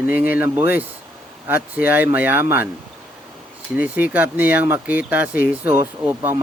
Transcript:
Maningil ng buwis at siya ay mayaman. Sinisikap niyang makita si Jesus upang